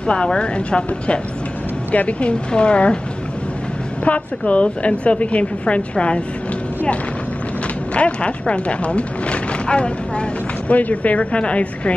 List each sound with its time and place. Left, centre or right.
0.0 s speech: left
1.9 s a woman's voice: left
4.0 s a woman's voice: left
7.9 s speech: left
10.7 s a woman's voice: left